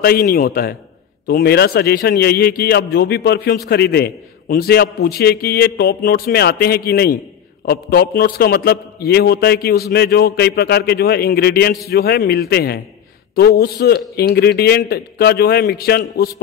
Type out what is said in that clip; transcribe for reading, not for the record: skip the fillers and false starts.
ही नहीं होता है। तो मेरा सजेशन यही है कि आप जो भी परफ्यूम्स खरीदें उनसे आप पूछिए कि ये टॉप नोट्स में आते हैं कि नहीं। अब टॉप नोट्स का मतलब ये होता है कि उसमें जो कई प्रकार के जो है इंग्रेडिएंट्स जो है मिलते हैं, तो उस इंग्रेडिएंट का जो है मिक्सचर उस।